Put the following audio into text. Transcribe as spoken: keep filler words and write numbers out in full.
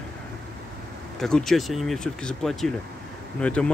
Какую-то часть они мне все-таки заплатили. Но это мало.